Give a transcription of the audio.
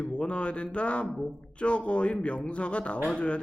뭐가 나와야 된다? 목적어인 명사가 나와줘야.